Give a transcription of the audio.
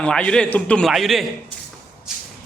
หลายอยู่เด้ ตุ่มๆ หลายอยู่เด้